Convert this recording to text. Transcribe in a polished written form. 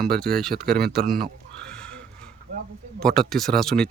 नंबरची गाय शेतकरी मित्रांनो, पोटात तिसरा असून.